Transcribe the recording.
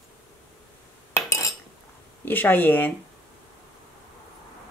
1勺盐。